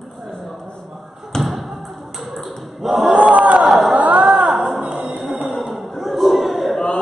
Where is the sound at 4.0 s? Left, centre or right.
Right.